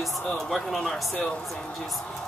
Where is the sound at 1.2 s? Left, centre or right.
Left.